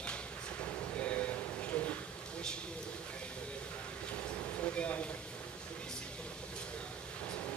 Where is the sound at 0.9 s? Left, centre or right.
Left.